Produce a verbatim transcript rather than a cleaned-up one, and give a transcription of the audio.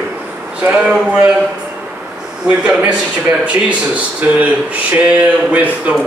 So uh, we've got a message about Jesus to share with the